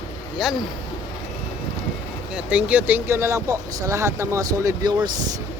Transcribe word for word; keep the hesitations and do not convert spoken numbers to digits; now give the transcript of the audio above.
Yan. Kaya thank you, thank you na lang po sa lahat ng mga solid viewers.